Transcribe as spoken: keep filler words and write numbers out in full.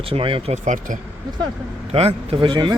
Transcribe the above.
Czy mają to otwarte? Otwarte. Tak? To weźmiemy?